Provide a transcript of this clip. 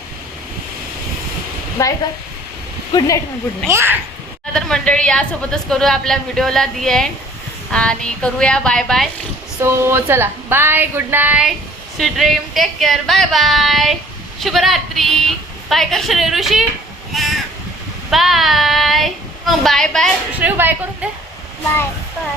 Bye कर, good night, good night. तर मंडळी, यासोबतच करूया आपल्या व्हिडिओला दी एंड आणि करूया bye bye. So चला, bye, good night, sweet dream, take care, bye bye, शुभरात्री. बाय कर श्री ऋषी, बाय. मग बाय बाय. श्रेयू, बाय करून दे. बाय.